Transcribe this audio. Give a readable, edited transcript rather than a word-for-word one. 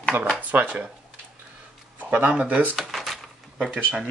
Dobra, słuchajcie. Wkładamy dysk do kieszeni.